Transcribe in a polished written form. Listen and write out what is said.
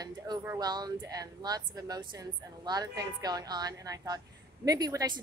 overwhelmed and lots of emotions and a lot of things going on. And I thought maybe what I should